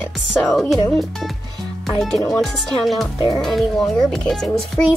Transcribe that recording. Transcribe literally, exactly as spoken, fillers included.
So, you know, I didn't want to stand out there any longer because it was freezing.